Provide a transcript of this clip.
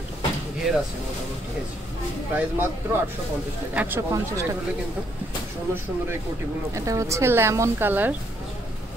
ঘের আছে মোটামুটি। প্রাইস মাত্র 850 টাকা। 850 টাকা। হলে কিন্তু সুন্দর সুন্দর এই কোটিগুলো। এটা হচ্ছে লেমন কালার।